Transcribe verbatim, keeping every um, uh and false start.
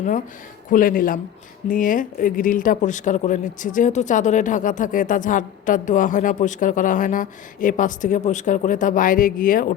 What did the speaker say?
খুলে নিলাম, নিয়ে এই গ্রিলটা পরিষ্কার করে নিচ্ছি। যেহেতু চাদরে ঢাকা থাকে তা ঝাড়টা দেওয়া হয় না, পরিষ্কার করা হয় না। এ পাশ থেকে পরিষ্কার করে তা বাইরে গিয়ে।